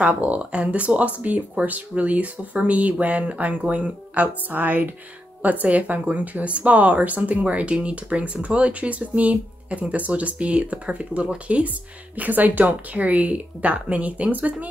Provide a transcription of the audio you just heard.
Travel. And this will also be, of course, really useful for me when I'm going outside. Let's say if I'm going to a spa or something where I do need to bring some toiletries with me, I think this will just be the perfect little case because I don't carry that many things with me.